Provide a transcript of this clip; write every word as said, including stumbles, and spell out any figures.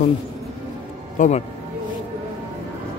Schau mal.